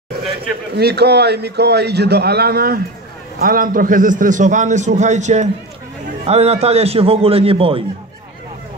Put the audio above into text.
Mikołaj idzie do Alana. Alan trochę zestresowany, słuchajcie, ale Natalia się w ogóle nie boi.